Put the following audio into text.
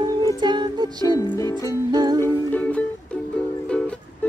Down the chimney tonight.